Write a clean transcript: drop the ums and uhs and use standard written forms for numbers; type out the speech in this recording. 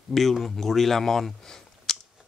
Build Gorillamon.